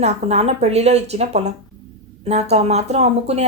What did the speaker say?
నాకు నాన్న పెళ్లిలో ఇచ్చిన పొలం. నాకు ఆ మాత్రం అమ్ముకునే